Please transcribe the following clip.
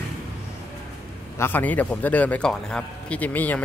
แล้วคราวนี้เดี๋ยวผมจะเดินไปก่อนนะครับ พี่จิมมี่ยัง